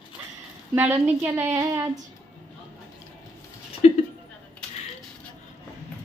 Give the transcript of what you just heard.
Madam ने क्या लाया है आज?